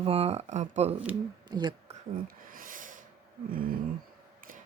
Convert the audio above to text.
Як.